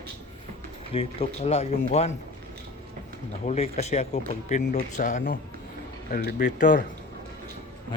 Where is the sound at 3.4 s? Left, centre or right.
Left.